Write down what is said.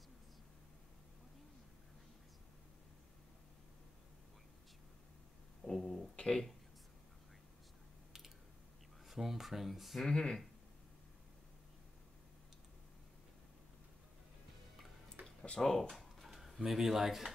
Okay. Thorn Prince. Mm-hmm. That's all. Maybe like.